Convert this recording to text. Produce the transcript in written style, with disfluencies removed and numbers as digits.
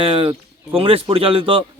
কংগ্রেস পরিচালিত।